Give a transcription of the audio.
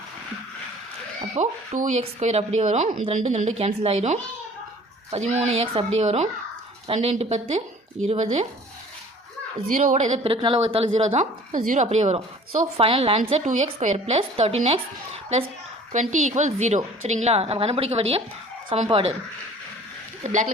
அப்போது two X square அப்படியே வரும். இந்த ரெண்டு இந்த ரெண்டு கேன்சல் ஆகிடும். 13 எக்ஸ் அப்படியே வரும். ரெண்டு இன்ட்டு 10 20. ஜீரோவோட எதை பெருக்கினாலும் வகுத்தாலும் ஜீரோ தான். இப்போ ஜீரோ அப்படியே வரும். So final answer 2x square plus 13x plus 20 equal 0. சரிங்களா? நம்ம கண்டுபிடிக்க வேண்டிய சமன்பாடு பிளாக்ல.